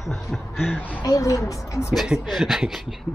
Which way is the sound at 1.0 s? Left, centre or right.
Left.